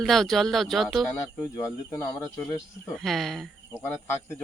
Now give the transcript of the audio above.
দাও জল দাও যত। মাঝখানে আর কেউ জল দিত না, আমরা চলে এসেছি তো। হ্যাঁ, ওখানে থাকতে।